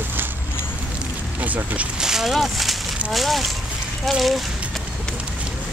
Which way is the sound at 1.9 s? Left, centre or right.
Centre.